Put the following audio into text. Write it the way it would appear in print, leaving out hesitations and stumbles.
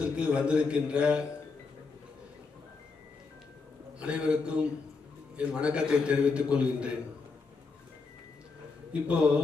வந்திருக்கின்ற அனைவருக்கும் என் வணக்கத்தை தெரிவித்துக் கொள்கின்றேன். இப்போ.